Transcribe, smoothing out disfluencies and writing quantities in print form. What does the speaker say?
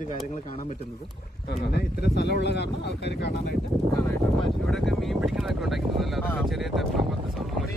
കാര്യങ്ങൾ കാണാൻ പറ്റുന്നത്. പിന്നെ ഇത്ര സ്ഥലമുള്ള കാരണം ആൾക്കാർ കാണാനായിട്ട്. ഇവിടെയൊക്കെ മീൻ പിടിക്കണതൊക്കെ ഉണ്ടാക്കുന്നത് അല്ല, അതൊക്കെ ചെറിയ തെപ്പ പോലത്തെ സംഭവങ്ങളൊക്കെ.